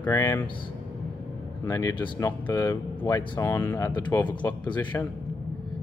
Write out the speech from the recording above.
Grams, and then you just knock the weights on at the 12 o'clock position.